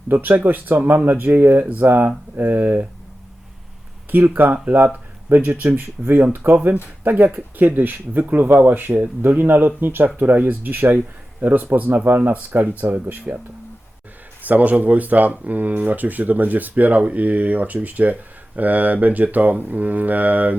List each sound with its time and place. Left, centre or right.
0.1 s speech: right
4.1 s speech: right
14.4 s speech: right